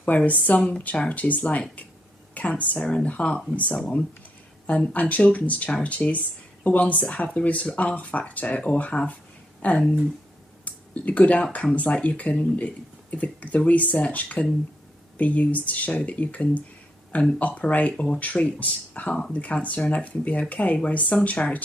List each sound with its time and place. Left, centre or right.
0.0 s speech: left
5.7 s speech: centre
5.9 s speech: left
10.6 s a sound: left
11.5 s speech: left